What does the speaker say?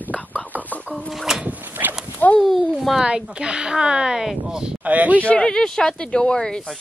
Go, go, go, go, go, go. Oh my gosh. We should have just shut the doors.